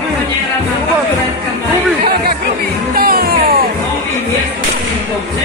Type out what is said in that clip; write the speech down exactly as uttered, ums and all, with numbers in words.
Evo ga Grubi, to!